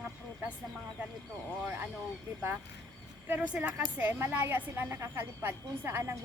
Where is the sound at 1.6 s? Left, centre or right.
Right.